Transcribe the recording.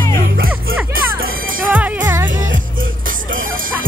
Come on, you have it.